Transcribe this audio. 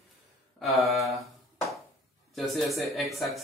जैसे जैसे एक्स।